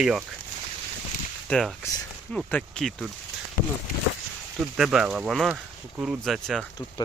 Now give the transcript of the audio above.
Як. Так, ну такі тут. Ну, тут дебела вона, кукурудза ця, тут.